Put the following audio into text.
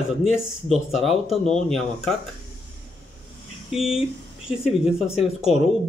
За днес доста работа, но няма как. И ще се видим съвсем скоро.